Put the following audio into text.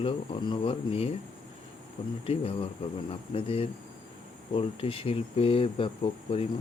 অন্যবার নিয়ে পণ্যটি ব্যবহার করবেন। আপনাদের পোলট্রি শিল্পে ব্যাপক পরিমাণ।